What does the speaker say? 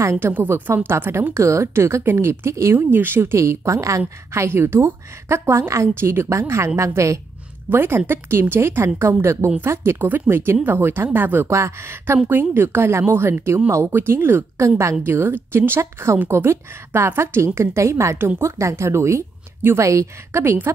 Hàng trong khu vực phong tỏa phải đóng cửa trừ các doanh nghiệp thiết yếu như siêu thị, quán ăn hay hiệu thuốc. Các quán ăn chỉ được bán hàng mang về. Với thành tích kiềm chế thành công đợt bùng phát dịch Covid-19 vào hồi tháng 3 vừa qua, Thâm Quyến được coi là mô hình kiểu mẫu của chiến lược cân bằng giữa chính sách không Covid và phát triển kinh tế mà Trung Quốc đang theo đuổi. Dù vậy, các biện pháp